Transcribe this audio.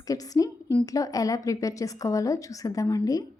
బిస్కెట్స్ని ఇంట్లో ఎలా ప్రిపేర్ చేసుకోవాలో చూసేద్దామండి.